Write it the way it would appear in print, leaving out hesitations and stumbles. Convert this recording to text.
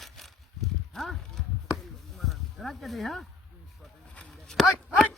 হ্যাঁ, রাখতে দে। হ্যাঁ।